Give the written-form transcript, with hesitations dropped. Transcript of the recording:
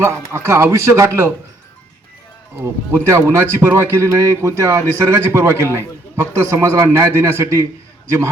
अख्खं आयुष्य घातलं, कोणत्या उन्हाची पर्वा केली नाही, कोणत्या निसर्गाची पर्वा केली नाही, फक्त समाजाला न्याय देण्यासाठी जे.